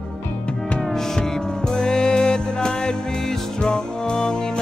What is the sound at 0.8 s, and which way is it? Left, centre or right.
Music, centre.